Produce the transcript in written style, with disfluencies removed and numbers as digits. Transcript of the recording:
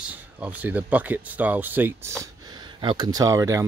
Obviously the bucket style seats, Alcantara down.